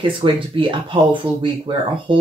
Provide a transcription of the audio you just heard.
It's going to be a powerful week where a whole